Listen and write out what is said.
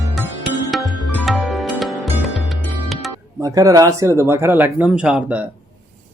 மகர ராசி அல்லது மகர லக்னம் சார்ந்த.